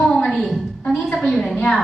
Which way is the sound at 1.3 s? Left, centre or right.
Centre.